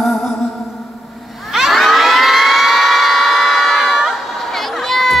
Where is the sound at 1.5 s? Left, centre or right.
Centre.